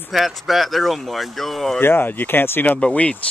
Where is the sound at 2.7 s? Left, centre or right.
Left.